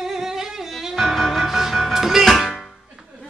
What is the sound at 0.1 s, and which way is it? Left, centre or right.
Music, centre.